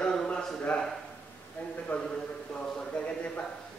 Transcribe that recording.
Rumah sudah, kan kita kewajiban sebagai kepala keluarga kan ya Pak.